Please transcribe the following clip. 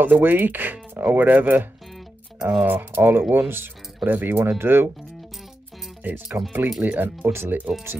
The week or whatever, all at once, whatever you want to do. It's completely and utterly up to